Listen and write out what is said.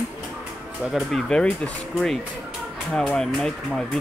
So I got to be very discreet how I make my